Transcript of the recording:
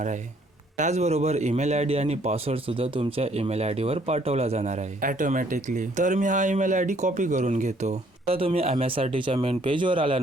आहे. त्याचबरोबर email ID आणि पासवर्डसुद्धा तुमच्या ईमेल IDवर पाठवला जाणार आहे ॲटोमॅटिकली. तर मी हा email ID copy करून घेतो. आता तुम्ही MSRTCच्या मेन पेजवर आल्या.